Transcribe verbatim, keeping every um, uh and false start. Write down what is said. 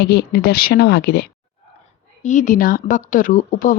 ನಿದರ್ಶನವಾಗಿದೆ. ಈ ದಿನ ಭಕ್ತರು ಉಪವಾಸ.